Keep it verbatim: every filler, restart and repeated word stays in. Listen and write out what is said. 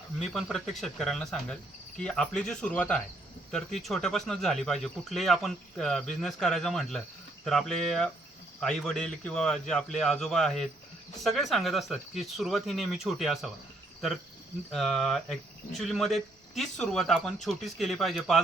मी पण प्रत्येक शेतकऱ्यांना सांगेल की आपली जी सुरुवात आहे तर ती छोट्यापासूनच झाली पाहिजे. कुठलेही आपण बिझनेस करायचं म्हटलं तर आपले आई वडील किंवा जे आपले आजोबा आहेत, सगळे सांगत असतात की सुरुवात ही नेहमी छोटी असावं. तर ॲक्च्युलीमध्ये तीच सुरुवात आपण छोटीच केली पाहिजे. पाच.